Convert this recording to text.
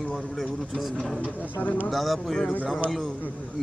వారు కూడా ఎవరు చూస్తున్నారు. దాదాపు 7 గ్రామాలు.